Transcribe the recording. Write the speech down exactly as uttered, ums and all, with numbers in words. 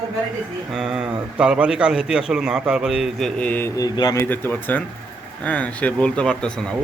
তার বাড়ি কালহেতি আসলে না, তার বাড়ি যে এই গ্রামেই দেখতে পাচ্ছেন। হ্যাঁ, সে বলতে পারতেছে না।